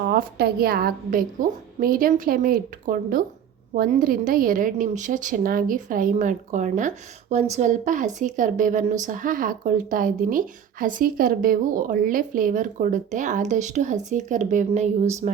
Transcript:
ಸಾಫ್ಟಾಗಿ ಆಗಬೇಕು. ಮೀಡಿಯಮ್ ಫ್ಲೇಮೇ ಇಟ್ಕೊಂಡು 1ರಿಂದ 2 ನಿಮಿಷ ಚೆನ್ನಾಗಿ ಫ್ರೈ ಮಾಡ್ಕೊಳ್ಳೋಣ. ಒಂದು ಸ್ವಲ್ಪ ಹಸಿ ಕರಿಬೇವನ್ನು ಸಹ ಹಾಕ್ಕೊಳ್ತಾ ಇದ್ದೀನಿ. ಹಸಿ ಕರಿಬೇವು ಒಳ್ಳೆ ಫ್ಲೇವರ್ ಕೊಡುತ್ತೆ. ಆದಷ್ಟು ಹಸಿ ಕರಿಬೇವನ್ನ ಯೂಸ್.